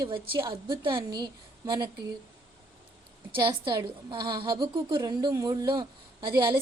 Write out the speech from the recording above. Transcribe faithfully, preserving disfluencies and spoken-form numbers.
వచ్చి అద్భుతాన్ని మనకి చేస్తాడు. హబక్కూకు రెండు మూడులో అది అలసి.